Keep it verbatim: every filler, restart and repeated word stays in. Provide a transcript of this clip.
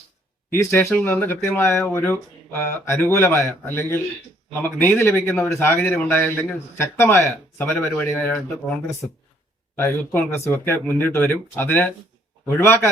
ഈ സ്റ്റേഷനിൽ നിന്ന് കൃത്യമായ ഒരു ആ, അനുകൂലമായ അല്ലെങ്കിൽ നമുക്ക് നീതി ലഭിക്കുന്ന ഒരു സാഹചര്യം ഉണ്ടായില്ലെങ്കിൽ ശക്തമായ സമരപരിപാടിയായിട്ട് കോൺഗ്രസും ആ, യൂത്ത് കോൺഗ്രസും ഒക്കെ മുന്നിട്ട് വരും. അതിനെ ഒഴിവാക്കാൻ.